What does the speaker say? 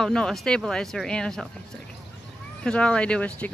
No, a stabilizer and a selfie stick. Because all I do is jiggle.